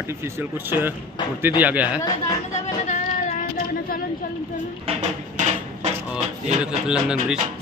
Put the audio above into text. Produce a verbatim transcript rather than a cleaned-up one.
Artificial कुछ मूर्ति दिया गया है। और ये देख सकते हैं लंदन ब्रिज।